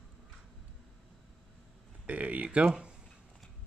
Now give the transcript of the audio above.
There you go.